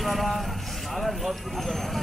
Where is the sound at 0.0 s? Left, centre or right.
Centre.